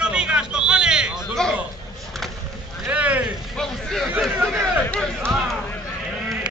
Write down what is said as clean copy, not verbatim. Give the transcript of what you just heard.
¡Migas, cojones!